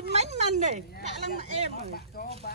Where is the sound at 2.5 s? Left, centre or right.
Left.